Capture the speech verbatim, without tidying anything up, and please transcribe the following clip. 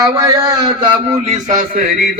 जावया जा मुली सासरी.